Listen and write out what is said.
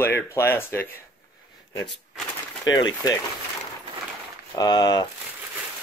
Layered plastic, and it's fairly thick.